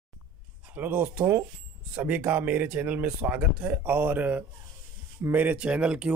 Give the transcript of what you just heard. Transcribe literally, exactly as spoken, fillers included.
Hello दोस्तों, सभी का मेरे चैनल में स्वागत है और मेरे चैनल की।